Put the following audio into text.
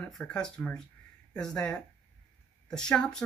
it for customers is that the shops